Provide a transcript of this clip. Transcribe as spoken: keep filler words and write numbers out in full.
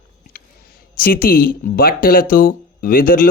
చితి బట్టలతో వెదుర్లు.